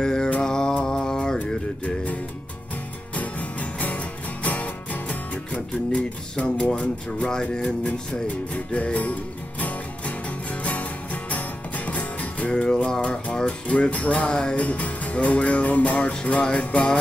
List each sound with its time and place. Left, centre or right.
0.0 s mantra: centre
3.2 s music: left
5.5 s music: left
6.6 s speech: left
8.3 s music: left
14.6 s music: left